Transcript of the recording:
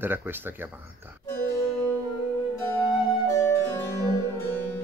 A questa chiamata.